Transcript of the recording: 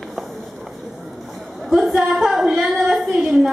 Коцака Уляна Васильівна.